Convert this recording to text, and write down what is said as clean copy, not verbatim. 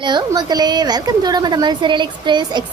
Hello மக்களே, welcome to நம்ம Tamil serial express.